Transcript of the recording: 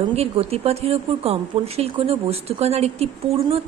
তরঙ্গের গতিপথের ওপর কম্পনশীল কোনো বস্তুকণার একটি পূর্ণ।